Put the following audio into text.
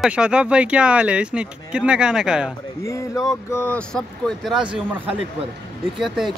शादाब भाई क्या हाल है? इसने कितना खाना खाया? ये लोग सबको इतराज़ है उमर खालिद पर, ये कहते हैं।